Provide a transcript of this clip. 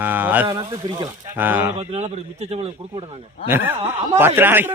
10 பிரிக்கலாம். 10 நாள் அப்புறம் மிச்ச சம்பளம் கொடுக்க மாட்டாங்க. 10 நாளைக்கு.